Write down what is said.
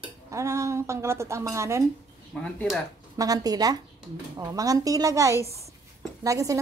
Ano ang panggalatot ang manganen? Mangantila. Mangantila? Oh, mangantila, guys. Laging.